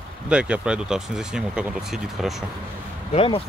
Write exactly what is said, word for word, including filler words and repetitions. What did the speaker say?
Дай-ка я пройду там, засниму, как он тут сидит хорошо. Давай, может,